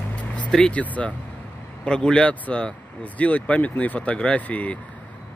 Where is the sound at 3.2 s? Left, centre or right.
Left.